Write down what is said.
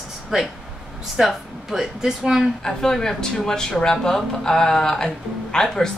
Like, stuff, but this one, I feel like we have too much to wrap up. I personally.